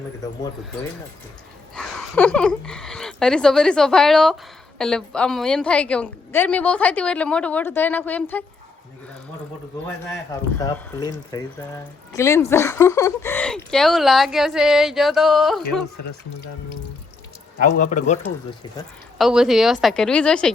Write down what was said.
મેં કીધું મોટું ધોઈ નાખું. હરીસો બરીસો ફાયડો એટલે આમ એમ થાય કે ગરમી બહુ થતી હોય એટલે મોટું મોટું ધોઈ નાખું એમ થાય. મેં કીધું મોટું મોટું ધોવાઈ જાય, સારું સાફ ક્લીન થઈ જાય. ક્લીન કેવું લાગે છે જો તો. કેવું સરસ મજાનું. આવું આપણે ગોઠવવું જોશે કા? આવું બધી વ્યવસ્થા કરવી જોઈશે.